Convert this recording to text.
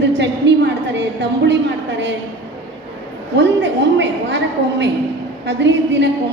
ಚಟ್ನಿ ಮಾಡ್ತಾರೆ, ತಂಬುಳಿ ಮಾಡ್ತಾರೆ. ಒಮ್ಮೆ ವಾರಕ್ಕೊಮ್ಮೆ, 15 ದಿನಕ್ಕೊಮ್ಮೆ.